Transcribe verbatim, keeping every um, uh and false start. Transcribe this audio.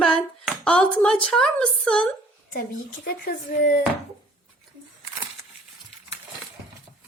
Ben. Altımı açar mısın? Tabii ki de kızım.